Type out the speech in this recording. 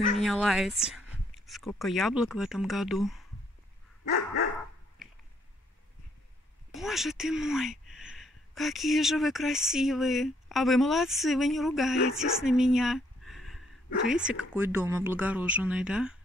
Меня лаять. Сколько яблок в этом году. Боже ты мой, какие же вы красивые. А вы молодцы, вы не ругаетесь на меня. Вот видите, какой дом облагороженный, да?